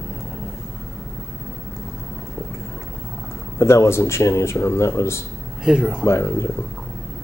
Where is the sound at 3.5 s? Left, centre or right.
Left.